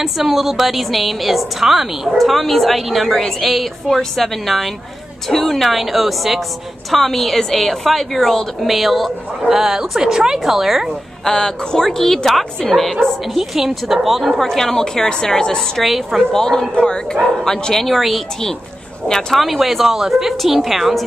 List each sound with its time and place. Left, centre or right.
0.0 s a woman's voice: centre
8.6 s a woman's voice: centre
9.5 s speech: centre
11.2 s a woman's voice: centre
14.4 s a woman's voice: centre
15.8 s a woman's voice: centre
16.3 s a woman's voice: centre
17.8 s a woman's voice: centre
19.3 s a woman's voice: centre